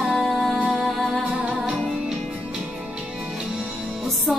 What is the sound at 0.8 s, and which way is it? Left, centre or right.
Music, centre.